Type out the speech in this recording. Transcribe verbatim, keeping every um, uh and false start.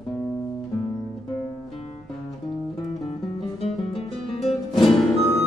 (no speech)